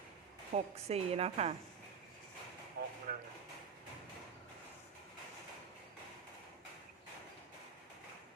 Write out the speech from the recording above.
64เนาะค่ะ 61